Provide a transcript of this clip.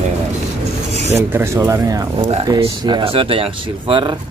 Filter solarnya. Oke, siap. Atas ada yang silver.